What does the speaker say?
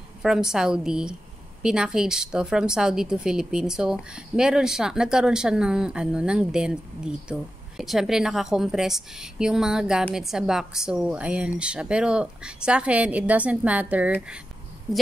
From Saudi. Pinackage to from Saudi to Philippines. So, nagkaroon siya ng dent dito. Siyempre, nakakompress yung mga gamit sa box. So, ayan siya. Pero, sa akin, it doesn't matter.